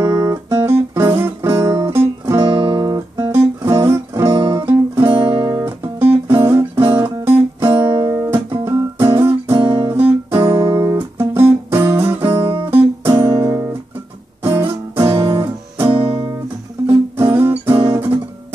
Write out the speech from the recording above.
(no speech)